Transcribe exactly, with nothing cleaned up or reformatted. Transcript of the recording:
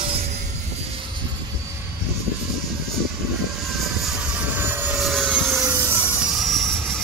(no speech)